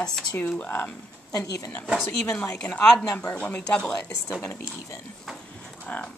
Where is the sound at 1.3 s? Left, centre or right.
Left.